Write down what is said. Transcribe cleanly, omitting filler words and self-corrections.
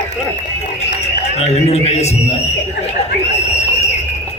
நான் என்னோட கையை சொன்னேன்.